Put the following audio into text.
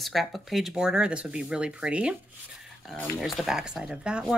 Scrapbook page border. This would be really pretty. There's the back side of that one.